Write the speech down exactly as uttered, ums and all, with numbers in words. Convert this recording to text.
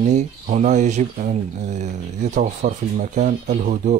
هنا يجب أن يتوفر في المكان الهدوء.